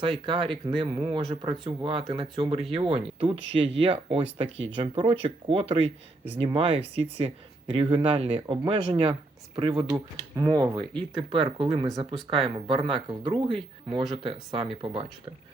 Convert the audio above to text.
Сайкарік не може працювати на цьому регіоні. Тут ще є ось такий джемперочок, котрий знімає всі ці регіональні обмеження з приводу мови. І тепер, коли ми запускаємо Barnacle 2, можете самі побачити.